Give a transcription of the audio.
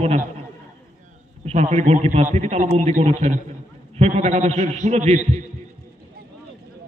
সরকারি গোলকিপার তিনি তালুবন্দি করেছেন। সৈকত একাদশের সুরজিৎ।